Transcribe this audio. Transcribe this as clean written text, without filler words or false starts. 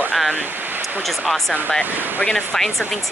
Which is awesome. But we're gonna find something to